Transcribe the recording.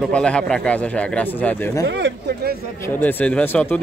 Pra levar pra casa já, graças a Deus, né? Deixa eu descer, vai só tudo.